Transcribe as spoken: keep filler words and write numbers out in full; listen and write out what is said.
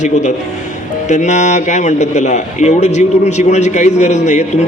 शिकवतात त्यांना काय म्हणतात त्याला, एवढं जीव तोडून शिकवण्याची काहीच गरज नाही आहे. तुम.